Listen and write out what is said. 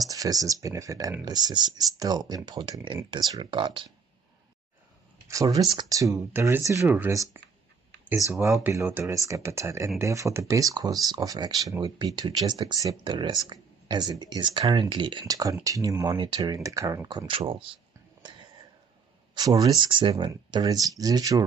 Versus benefit analysis is still important in this regard. For risk 2, the residual risk is well below the risk appetite, and therefore the best course of action would be to just accept the risk as it is currently and to continue monitoring the current controls. For risk 7, the residual